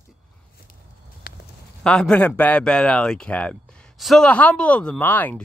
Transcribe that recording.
I've been a bad, bad alley cat. So the humble of the mind.